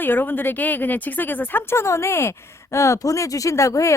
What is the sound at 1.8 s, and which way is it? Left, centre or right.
Speech, left.